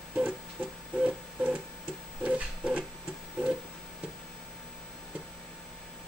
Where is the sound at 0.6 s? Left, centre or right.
Centre.